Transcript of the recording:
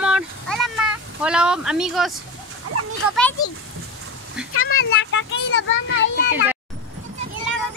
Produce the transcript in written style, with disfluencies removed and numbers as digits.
Amor. Hola, ma. Hola, amigos. Hola, amigo Betty. Estamos en la caca y lo vamos a ir a la...